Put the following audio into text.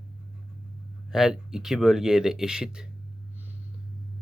Her iki bölgeye de eşit.